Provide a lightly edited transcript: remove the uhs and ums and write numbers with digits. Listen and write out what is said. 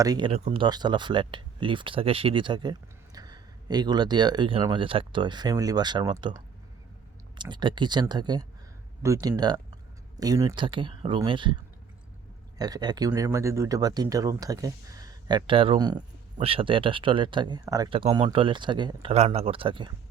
বাড়ি এরকম 10তলা flat, lift থাকে, সিঁড়ি থাকে, এইগুলো দিয়ে ওইখানের মাঝে থাকতে হয় ফ্যামিলি বাসার মতো। একটা কিচেন থাকে, দুই তিনটা ইউনিট থাকে রুমের, এক ইউনিটের মধ্যে দুইটা বা তিনটা রুম থাকে। একটা রুম সাথে অ্যাটাচ টয়লেট থাকে, আর একটা কমন টয়লেট থাকে, একটা রান্নাঘর থাকে।